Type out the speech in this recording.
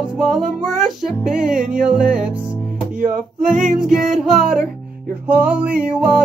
While I'm worshiping your lips. Your flames get hotter, your holy water.